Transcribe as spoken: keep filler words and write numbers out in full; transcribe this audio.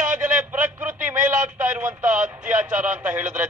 ಆಗಲೇ ಪ್ರಕೃತಿ ಮೇಲಾಗ್ತಾ ಇರುವಂತ ಅತ್ಯಾಚಾರ ಅಂತ ಹೇಳಿದ್ರೆ.